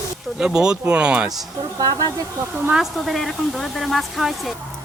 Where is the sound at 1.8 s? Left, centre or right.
Right.